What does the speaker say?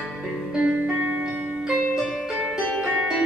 (no speech)